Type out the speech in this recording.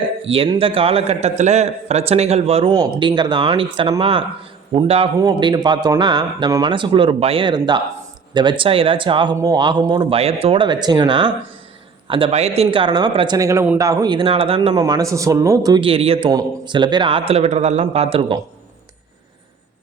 எந்த காலகட்டத்தில் பிரச்சனைகள் வரும் அப்படிங்கிறத ஆணித்தனமாக உண்டாகும் அப்படின்னு பார்த்தோன்னா, நம்ம மனசுக்குள்ள ஒரு பயம் இருந்தால், இதை வச்சா ஏதாச்சும் ஆகுமோ ஆகுமோன்னு பயத்தோடு வச்சிங்கன்னா அந்த பயத்தின் காரணமாக பிரச்சனைகளை உண்டாகும். இதனால தான் நம்ம மனசு சொல்லும், தூக்கி எறிய தோணும். சில பேர் ஆற்றுல விடுறதெல்லாம் பார்த்துருக்கோம்.